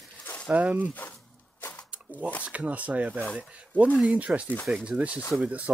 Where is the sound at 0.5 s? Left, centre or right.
Right.